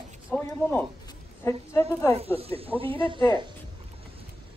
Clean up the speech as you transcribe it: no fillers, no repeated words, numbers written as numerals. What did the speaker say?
そういうものを接着剤として取り入れて。